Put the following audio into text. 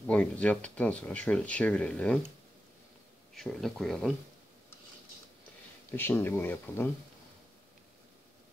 Boynuz yaptıktan sonra şöyle çevirelim. Şöyle koyalım. Ve şimdi bunu yapalım.